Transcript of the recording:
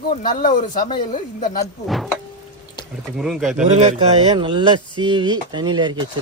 நல்ல ஒரு சமையல் இந்த நட்பு. அடுத்து முருங்கைக்காய். முருங்கைக்காயை நல்லா சீவி தண்ணியில் இறக்கி வச்சு.